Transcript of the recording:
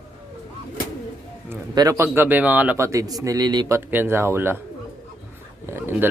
Yan. Pero pag gabi mga kalapatids, nililipat ko yan sa hawla. Yan, yung